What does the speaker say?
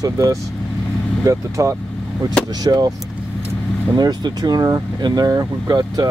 Of this, we've got the top, which is a shelf, and there's the tuner in there. We've got